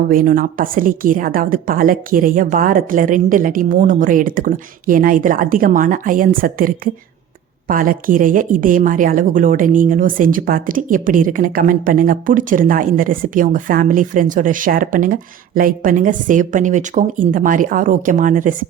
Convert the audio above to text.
வேணும்னா பசலைக்கீரை, அதாவது பாலக்கீரையை வாரத்தில் 2 இல்லாட்டி 3 முறை எடுத்துக்கணும். ஏன்னா இதில் அதிகமான அயன் சத்து இருக்குது. பாலக்கீரையை இதே மாதிரி அளவுகளோடு நீங்களும் செஞ்சு பார்த்துட்டு எப்படி இருக்குன்னு கமெண்ட் பண்ணுங்கள். பிடிச்சிருந்தா இந்த ரெசிபியை உங்கள் ஃபேமிலி ஃப்ரெண்ட்ஸோட ஷேர் பண்ணுங்கள், லைக் பண்ணுங்கள், சேவ் பண்ணி வச்சுக்கோங்க. இந்த மாதிரி ஆரோக்கியமான ரெசிபி.